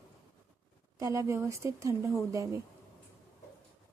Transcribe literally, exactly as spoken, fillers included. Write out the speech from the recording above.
त्याला व्यवस्थित थंड होऊ द्यावे.